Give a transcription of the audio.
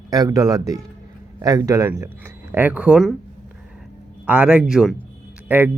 $1 দিই, $1 নিলাম। এখন আর একজন এক।